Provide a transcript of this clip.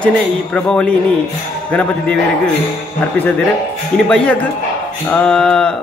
ಈ ಪ್ರಭಾವಳಿ ಇನಿ ಗಣಪತಿ ದೇವರಿಗೆ ಅರ್ಪಿಸದಿರು. ಇನಿ ಬಯ್ಯಗ್.